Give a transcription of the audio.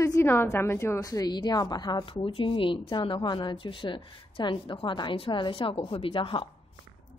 剂呢，咱们就是一定要把它涂均匀，这样的话呢，打印出来的效果会比较好。